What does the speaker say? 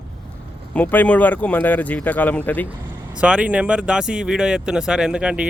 33 వరకు మన దగ్గర జీవితకాలం ఉంటుంది. సారీ, నెంబర్ దాసి వీడియో చెప్తున్నా సార్, ఎందుకంటే.